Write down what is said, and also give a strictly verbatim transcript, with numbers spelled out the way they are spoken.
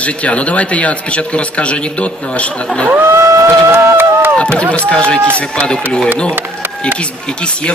Життя. Ну давайте я спочатку розкажу анекдот на ваш, на, на, а потім, а потім розкажу якийсь випадок у Львові. Ну, якісь, якісь є.